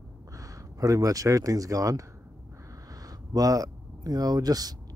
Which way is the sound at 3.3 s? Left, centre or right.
Right.